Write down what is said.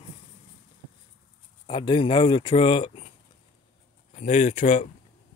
I do know the truck. I knew the truck.